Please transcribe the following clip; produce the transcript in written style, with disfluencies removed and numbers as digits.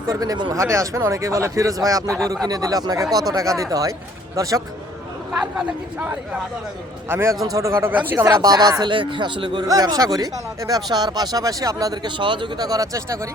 করবেন এবং হাটে আসবেন। অনেকে বলে ফিরোজ ভাই আপনি গরু কিনে দিলে আপনাকে কত টাকা দিতে হয়। দর্শক, আমি একজন ছোটোখাটো ব্যবসায়িক, আমরা বাবা ছেলে আসলে গরুর ব্যবসা করি। এই ব্যবসার পাশাপাশি আপনাদেরকে সহযোগিতা করার চেষ্টা করি।